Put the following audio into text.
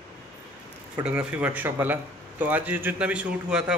Photography workshop वाला। तो आज जितना भी शूट हुआ था।